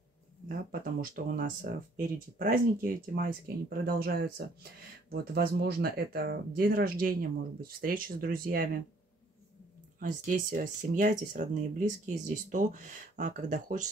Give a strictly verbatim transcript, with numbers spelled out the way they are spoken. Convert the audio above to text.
Да, потому что у нас впереди праздники эти майские, они продолжаются. Вот, возможно, это день рождения, может быть, встреча с друзьями. А здесь семья, здесь родные, близкие, здесь то, когда хочется.